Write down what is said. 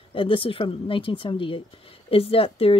And this is from 1978, is that there